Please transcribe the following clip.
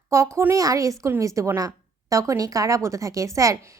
কখনোই আর school miss দেবো না। তখনই কারা বলতে থাকে, স্যার।